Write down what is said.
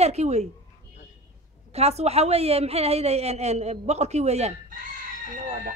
Beerkii weeye kaas. Waxaa weeye, maxay ahayday, boqorkii weeyaan.